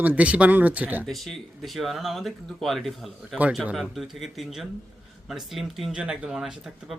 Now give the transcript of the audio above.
দেশি বানানো হচ্ছে এটা? হ্যাঁ, দেশি দেশি বানানো আমাদের, কিন্তু কোয়ালিটি ভালো। এটা হচ্ছে আপনার 2 থেকে 3 জন, মানে স্লিম 3 জন একদম অনায়াসে থাকতে পারবে।